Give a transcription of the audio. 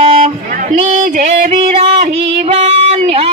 ନିଜେ ବି ରହିବ ଅନ୍ୟ।